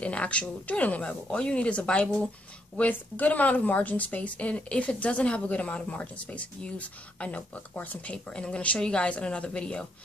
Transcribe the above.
An actual journaling Bible. All you need is a Bible with good amount of margin space, and if it doesn't have a good amount of margin space, use a notebook or some paper. And I'm going to show you guys in another video.